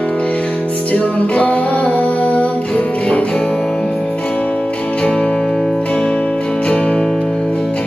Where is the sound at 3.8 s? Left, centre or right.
Left; by 5.8 s centre.